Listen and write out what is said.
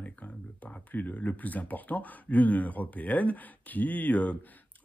Est quand même le parapluie le plus important, l'Union européenne qui